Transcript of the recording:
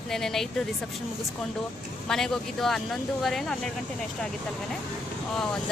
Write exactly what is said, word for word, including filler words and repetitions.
ನೆನ್ನೆ night reception ಮುಗಿಸ್ಕೊಂಡು ಮನೆಗೆ ಹೋಗಿದ್ದು ಹನ್ನೊಂದುವರೆನೋ ಹನ್ನೆರಡು ಗಂಟೆನೋ ಎಷ್ಟು ಆಗಿತ್ತಲ್ವೇನೆ? ಒಂದು.